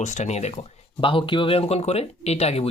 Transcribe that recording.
কোর্সটা নিয়ে দেখো। বাহু কীভাবে অঙ্কন করে এটা আগে।